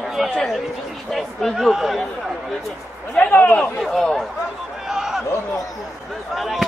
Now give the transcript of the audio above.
I drugą. Zobaczcie, o.